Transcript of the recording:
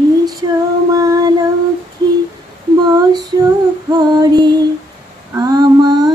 এসো মা লক্ষ্মী বসো ঘরে আমার।